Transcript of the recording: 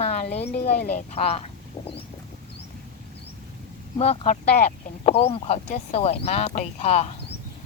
มาเรื่อยๆเลยค่ะ เมื่อเขาแตกเป็นพุ่มเขาจะสวยมากเลยค่ะ